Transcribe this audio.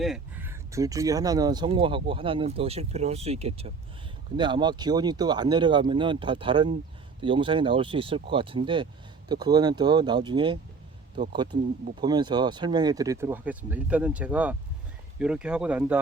둘 중에 하나는 성공하고 하나는 또 실패를 할 수 있겠죠. 근데 아마 기온이 또 안 내려가면은 다 다른 영상이 나올 수 있을 것 같은데, 또 그거는 또 나중에 또 그것도 뭐 보면서 설명해 드리도록 하겠습니다. 일단은 제가 이렇게 하고 난